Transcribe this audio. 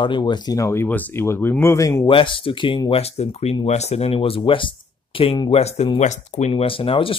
With, you know, it was we're moving west to King West and Queen West, and then it was West King West and West Queen West, and I was just